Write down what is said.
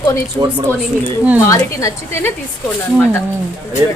కొని చూసుకొని మీకు క్వాలిటీ నచ్చితేనే తీసుకోండి అనమాట.